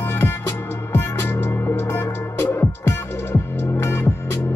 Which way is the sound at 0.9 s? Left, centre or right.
Left.